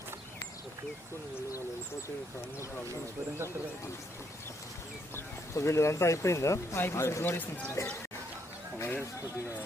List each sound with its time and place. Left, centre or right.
5.5 s speech: left
6.7 s speech: left
7.8 s speech: left
8.8 s a sound: left